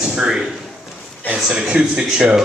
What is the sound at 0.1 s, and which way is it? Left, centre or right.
Speech, centre.